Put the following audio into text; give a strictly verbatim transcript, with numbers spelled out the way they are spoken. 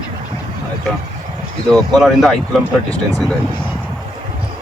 ಆಯಿತಾ? ಇದು ಕೋಲಾರಿಂದ ಐದು ಕಿಲೋಮೀಟರ್ ಡಿಸ್ಟೆನ್ಸ್ ಇದೆ.